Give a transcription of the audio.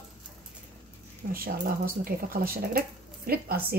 Maasha Allah, hoos markay ka qalasho, dhagdhag flip.